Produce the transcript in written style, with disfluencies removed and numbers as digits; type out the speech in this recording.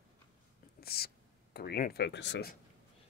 Screen focuses.